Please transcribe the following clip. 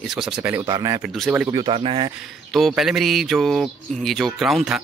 इसको सबसे पहले उतारना है, फिर दूसरे वाले को भी उतारना है। तो पहले मेरी जो ये जो क्राउन था।